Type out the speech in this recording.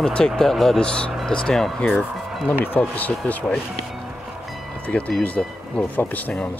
I'm going to take that lettuce that's down here. Let me focus it this way. I forget to use the little focus thing on the